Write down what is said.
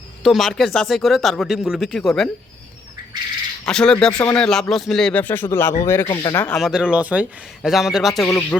তো মার্কেট যাচাই করে তারপর ডিমগুলো বিক্রি করবেন। আসলে ব্যবসা মানে লাভ লস মিলে, এই ব্যবসা শুধু লাভ হবে এরকমটা না, আমাদেরও লস হয়। এই যে আমাদের বাচ্চাগুলো।